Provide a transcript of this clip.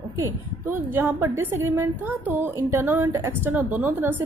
Okay, तो जहाँ पर डिसएग्रीमेंट था तो इंटरनल और एक्सटर्नल दोनों तरह से।